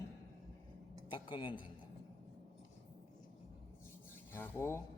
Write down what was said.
닦으면 된다. 이렇게 하고.